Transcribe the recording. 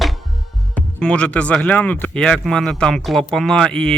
Можете заглянути, як в мене там клапана і.